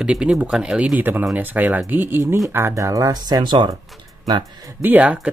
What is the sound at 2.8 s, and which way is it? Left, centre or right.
Speech, right.